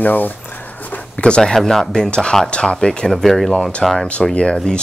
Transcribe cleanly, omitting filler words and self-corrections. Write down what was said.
Because I have not been to Hot Topic in a very long time. So yeah, these